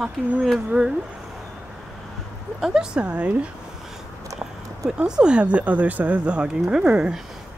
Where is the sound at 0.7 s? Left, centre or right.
Right.